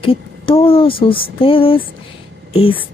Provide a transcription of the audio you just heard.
Que todos ustedes